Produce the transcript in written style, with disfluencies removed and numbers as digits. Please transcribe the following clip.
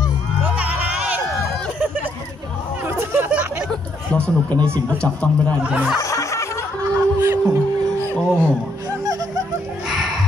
เราสนุกกันในสิ่งที่จับต้องไม่ได้นะครับ โอ้โห